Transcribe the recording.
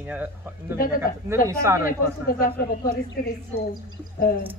Növényeket, növény szárait Posuda zapravo koristili su.